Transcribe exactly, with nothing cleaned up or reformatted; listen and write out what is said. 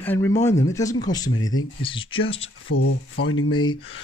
And remind them it doesn't cost them anything. This is just for finding me.